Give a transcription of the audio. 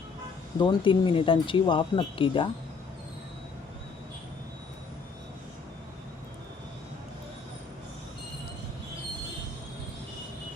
2-3 मिनिटांची वाफ नक्की द्या.